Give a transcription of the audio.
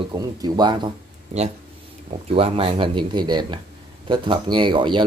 Cũng 1,3 triệu thôi nha, 1,3 triệu, màn hình hiển thị đẹp nè, kết hợp nghe gọi Zalo.